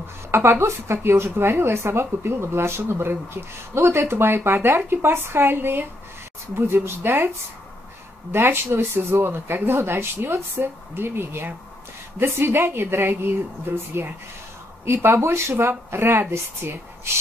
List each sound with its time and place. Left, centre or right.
0.3 s speech: right
8.3 s speech: right
14.9 s speech: right